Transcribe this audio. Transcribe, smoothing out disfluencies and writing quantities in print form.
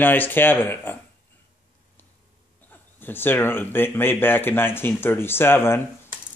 Nice cabinet, considering it was made back in 1937.